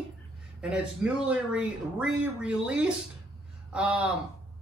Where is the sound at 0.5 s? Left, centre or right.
Centre.